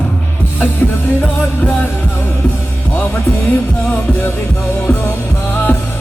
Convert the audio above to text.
เกือบได้นอนร้านเรา ออกมาทีมเราเกือบได้เข้าโรงพยาบาล